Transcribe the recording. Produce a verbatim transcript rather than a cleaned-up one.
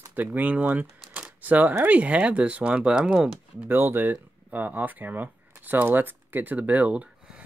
The green one. So I already have this one, but I'm gonna build it uh, off camera. So let's get to the build.